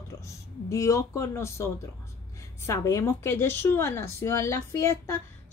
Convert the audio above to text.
Dios con nosotros. Sabemos que Yeshua nació en la fiesta.